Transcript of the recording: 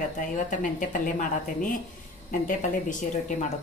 ಇವತ್ತು ಮೆಂತೆ ಪಲ್ಯ ಮಾಡತ್ತೀನಿ. ಮೆಂತೆ ಪಲ್ಯ ಬಿಸಿ ರೊಟ್ಟಿ ಮಾಡೋದು.